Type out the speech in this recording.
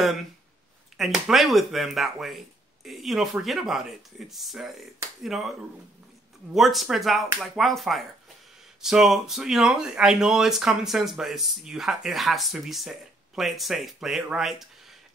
Them and you play with them that way, you know, forget about it. It's, you know, word spreads out like wildfire. So you know, I know it's common sense, but it has to be said. Play it safe, play it right.